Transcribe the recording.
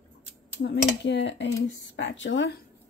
Let me get a spatula.